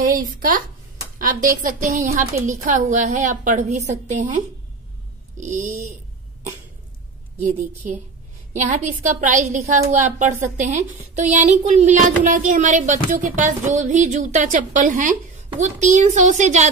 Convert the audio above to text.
है इसका, आप देख सकते हैं यहाँ पे लिखा हुआ है, आप पढ़ भी सकते हैं। ये देखिए यहाँ पे इसका प्राइस लिखा हुआ आप पढ़ सकते हैं। तो यानी कुल मिला जुला के हमारे बच्चों के पास जो भी जूता चप्पल हैं वो 300 से ज्यादा।